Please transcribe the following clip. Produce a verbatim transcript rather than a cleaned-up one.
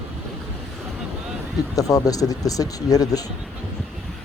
İlk defa besledik desek yeridir.